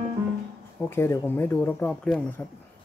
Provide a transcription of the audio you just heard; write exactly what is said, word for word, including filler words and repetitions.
โอเค เดี๋ยวผมให้ดูรอบๆเครื่องนะครับ